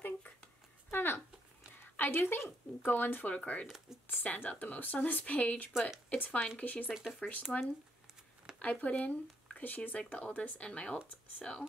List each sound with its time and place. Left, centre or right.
0.8 s a sound: left
1.8 s speech: left
3.3 s speech: left
3.6 s speech: centre
4.1 s speech: left
5.7 s speech: centre
6.0 s speech: left
6.9 s speech: centre
8.5 s speech: left